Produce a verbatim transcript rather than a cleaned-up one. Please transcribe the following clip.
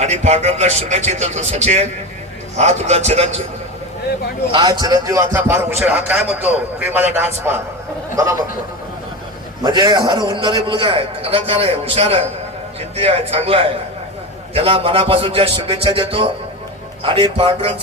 आणि पांडुरंगला शुभेच्छा देतो. सचिन, हा तुझा चिरंजीव, हा चिरंजीव आता फार हुशार. हा काय म्हणतो, तुम्ही माझा डान्स पहा मला म्हणतो. म्हणजे हर हुन्नरी मुलगा आहे, कलाकार आहे, हुशार आहे, जिद्दी आहे, चांगला आहे. त्याला मनापासून ज्या शुभेच्छा देतो आणि पांडुरंग.